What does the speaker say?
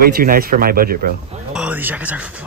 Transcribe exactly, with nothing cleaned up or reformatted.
Way too nice for my budget, bro. Oh, these jackets are